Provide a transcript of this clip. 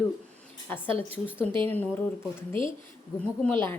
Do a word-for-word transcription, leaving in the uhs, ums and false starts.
అస్సలు చూస్తుంటేనే నోరు ఊరిపోతుంది, గుమగుమలా.